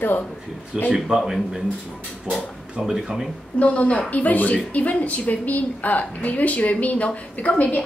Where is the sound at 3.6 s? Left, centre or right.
Left.